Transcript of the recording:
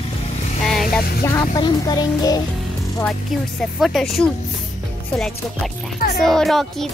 And अब यहाँ पर हम करेंगे बहुत क्यूट से photo shoot. So let's go cut. So Rocky.